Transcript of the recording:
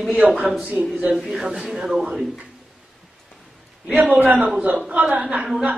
150، إذا في 50 أنا أخرج. ليه مولانا أبو ذر؟ قال نحن.